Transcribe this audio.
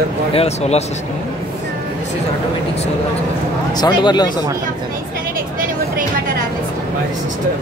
ಹೇಳ solar system. This is automatic solar. Sound ಬರಲಿ ಒಂದು ಸ್ವಲ್ಪ. Ninth standard, explain about rainwater harvesting. My sister.